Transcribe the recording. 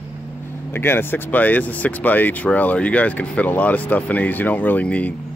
Again, a 6x8 is a 6x8 trailer. You guys can fit a lot of stuff in these. You don't really need